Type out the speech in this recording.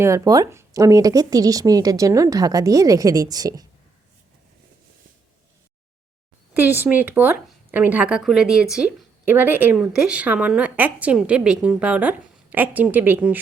নেওয়ার পর আমি এটাকে 30 মিনিটের জন্য ঢাকা দিয়ে রেখে দিচ্ছি। 30 মিনিট পর আমি ঢাকা খুলে দিয়েছি। এবারে এর মধ্যে সামান্য এক চিমটে বেকিং পাউডার, এক চিমটে বেকিং